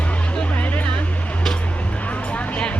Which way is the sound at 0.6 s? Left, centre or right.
Left.